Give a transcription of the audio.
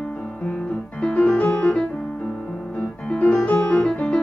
(no speech)